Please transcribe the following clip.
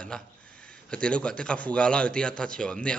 Naˉ. Hk'e te leh kaꞈ teˇ hk'aˇ hpu g'a laˇ ve teˇ yanˇ htaˇ chi nehˆ